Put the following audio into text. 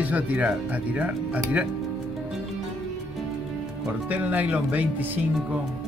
Empiezo a tirar, a tirar, a tirar. Corté el nylon 25.